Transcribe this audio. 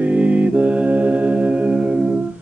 There.